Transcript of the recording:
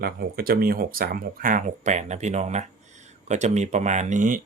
หลัก 6 ก็จะมี 6 3 6 5 6 8 นะพี่น้องนะ ก็จะมีประมาณนี้